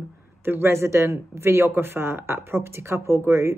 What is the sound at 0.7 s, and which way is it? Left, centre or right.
Speech, right.